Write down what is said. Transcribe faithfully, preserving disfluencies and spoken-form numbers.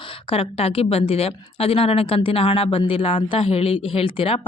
ಕರೆಕ್ಟಾಗಿ ಬಂದಿದೆ. ಹದಿನಾರನೇ ಕಂತಿನ ಹಣ ಬಂದಿಲ್ಲ ಅಂತ ಹೇಳಿ ಹೇಳ್ತೀರಾ.